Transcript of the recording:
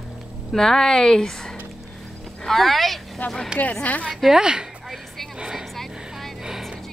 Nice. All right. That looked good, huh? Yeah. Are you staying on the same side for 5 and then switching?